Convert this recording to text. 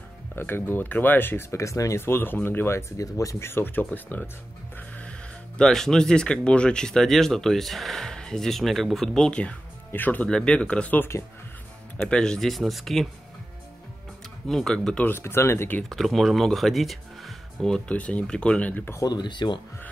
Как бы открываешь, и в соприкосновении с воздухом нагревается, где-то 8 часов теплый становится. Дальше, ну здесь как бы уже чисто одежда, то есть здесь у меня как бы футболки и шорты для бега, кроссовки. Опять же, здесь носки, ну как бы тоже специальные такие, в которых можно много ходить. Вот, то есть они прикольные для походов, для всего.